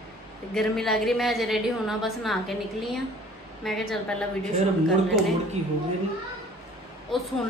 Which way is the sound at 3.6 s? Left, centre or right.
Centre.